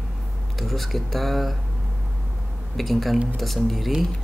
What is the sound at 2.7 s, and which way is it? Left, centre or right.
Speech, centre.